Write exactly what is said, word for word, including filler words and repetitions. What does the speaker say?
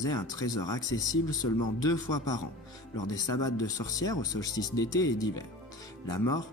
Un trésor accessible seulement deux fois par an, lors des sabbats de sorcières au solstice d'été et d'hiver. La mort.